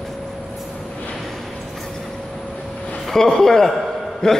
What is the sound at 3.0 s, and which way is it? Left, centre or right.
Speech, centre.